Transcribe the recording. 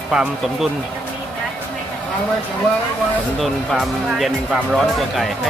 ความสมดุล ความเย็นความร้อนตัวไก่ให้